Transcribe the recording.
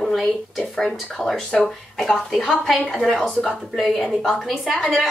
Only different colours. So I got the hot pink, and then I also got the blue in the balcony set. And then I